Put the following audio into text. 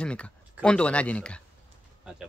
그러니까 온도가 낮으니까. 맞아.